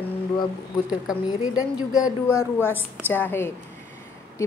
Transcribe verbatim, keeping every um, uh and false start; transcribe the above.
Dua butir kemiri dan juga dua ruas jahe.